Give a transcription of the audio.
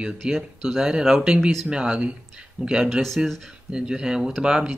होती है। तो ज़ाहिर है राउटिंग भी इसमें आ गई, उनके एड्रेसेस जो हैं वो तमाम।